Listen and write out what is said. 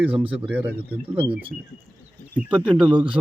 ಈ ಸಮಸ್ಯೆ ಪರಿಹಾರ ಆಗುತ್ತೆ ಅಂತ ನನಗನ್ಸಿದೆ. 28 ಲೋಕಸಭಾ.